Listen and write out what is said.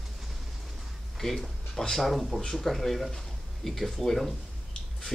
Que pasaron por su carrera y que fueron.